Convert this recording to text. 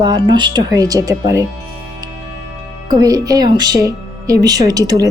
বা নষ্ট হয়ে যেতে পারে। কবি এই অংশে এই বিষয়টি তুলে।